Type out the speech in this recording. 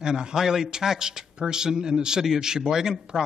And a highly taxed person in the city of Sheboygan,